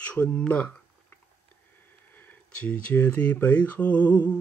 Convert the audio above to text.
春呐。季节的背后。